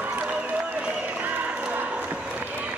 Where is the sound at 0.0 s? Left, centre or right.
Centre.